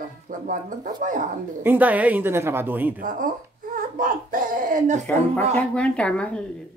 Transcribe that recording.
Trabalhador trabalhava mesmo. Ainda é, ainda, né, trabalhador ainda? Ah, batendo Eu só não posso aguentar, mas.